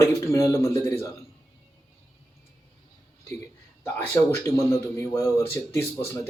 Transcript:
Gift मिळालं म्हणलं तरी चालेल. ठीक आहे. तर अशा गोष्टीमधनं तुम्ही वय वर्ष 30पासनं.